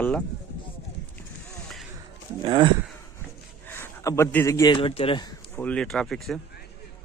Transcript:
આ બધી જગ્યાએ અત્યારે ફૂલ્લી ટ્રાફિક છે.